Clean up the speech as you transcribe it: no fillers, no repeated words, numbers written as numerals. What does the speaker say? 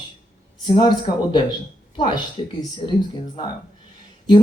Сінарська одежа. Плащ якийсь римський, не знаю. І